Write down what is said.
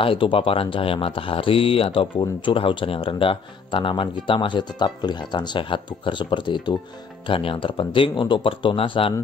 Itu paparan cahaya matahari ataupun curah hujan yang rendah, tanaman kita masih tetap kelihatan sehat bugar seperti itu. Dan yang terpenting untuk pertunasan.